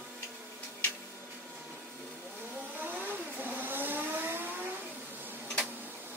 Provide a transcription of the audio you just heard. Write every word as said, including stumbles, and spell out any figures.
(no speech)